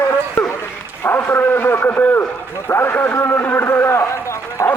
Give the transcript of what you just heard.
అవసరమైనది ఒక్కటే, నరకాగ్ని నుండి విడుదల.